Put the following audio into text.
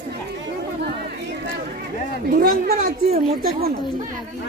Durang bana chi, mochak bana.